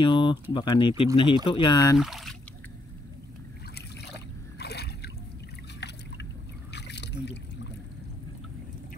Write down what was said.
Baka native na hito yan.